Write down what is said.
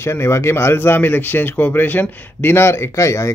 ඒ වගේම අල් සාමිල් exchange corporation dinar 1යි.